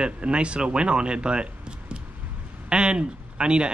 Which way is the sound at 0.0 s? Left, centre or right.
Right.